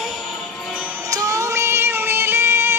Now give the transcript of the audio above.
তুমি মিলে।